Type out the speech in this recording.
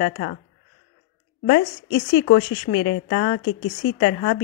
था। बस इसी कोशिश में रहता कि किसी तरह भी।